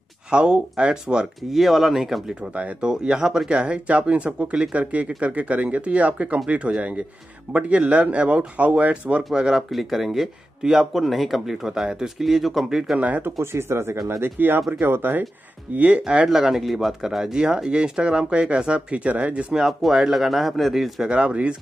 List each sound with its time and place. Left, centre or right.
0.3 s speech: right
1.5 s a man's voice: centre
2.8 s speech: centre
3.4 s speech: right
7.5 s speech: right
9.3 s speech: centre
9.7 s a man's voice: centre
12.9 s speech: right
13.2 s speech: right
15.7 s speech: right
16.0 s speech: right
16.3 s speech: centre; by 19.4 s right
19.6 s a man's voice: centre
21.0 s speech: right